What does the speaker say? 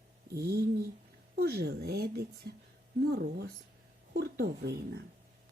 Іній, ожеледиця, мороз, хуртовина.